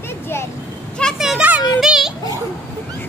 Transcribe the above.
छत गंदी।